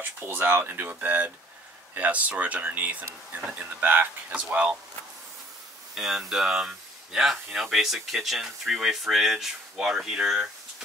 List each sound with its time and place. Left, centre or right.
0.0 s speech: right
5.9 s speech: centre